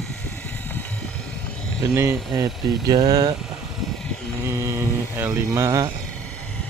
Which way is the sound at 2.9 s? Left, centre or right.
Right.